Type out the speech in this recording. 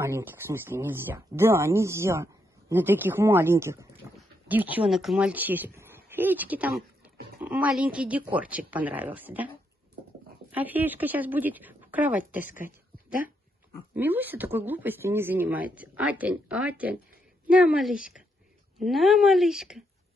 Маленьких, в смысле, нельзя. Да, нельзя. На таких маленьких девчонок и мальчишек. Феечке там маленький декорчик понравился, да? А феюшка сейчас будет в кровать таскать, да? Милуся такой глупости не занимается. Атень, атень. На, малышка, на, малышка.